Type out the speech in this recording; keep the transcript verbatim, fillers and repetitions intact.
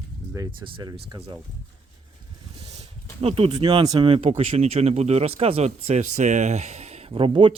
Здається, сервіс казав. Ну, тут з нюансами поки що нічого не буду розказувати. Це все в роботі.